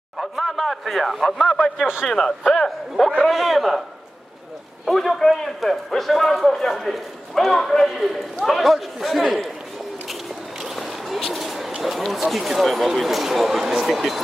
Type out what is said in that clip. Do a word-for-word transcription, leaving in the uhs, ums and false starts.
Одна нація, одна батьківщина — це Україна! Будь українцем, вишиванку вдягни. Ми України! Дочки, сини! Ну, скільки треба видів робити, скільки.